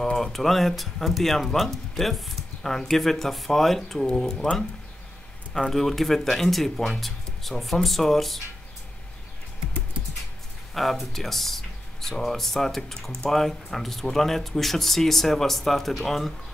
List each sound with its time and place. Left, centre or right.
0.0 s speech: centre
5.5 s speech: centre
10.7 s speech: centre